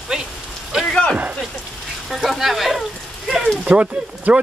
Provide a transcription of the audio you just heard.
Wait. Where are you going? We're going that way. Throw it.